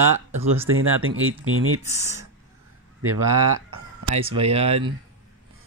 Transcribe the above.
Gustuhin natin 8 minutes. Diba? Ayos ba yan?